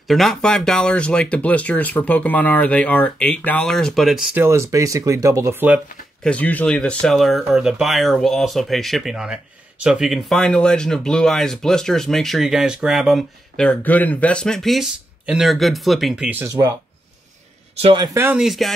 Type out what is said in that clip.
They're not $5 like the blisters for Pokemon are. They are $8, but it still is basically double the flip because usually the seller or the buyer will also pay shipping on it. So if you can find the Legend of Blue Eyes blisters, make sure you guys grab them. They're a good investment piece, and they're a good flipping piece as well. So I found these guys.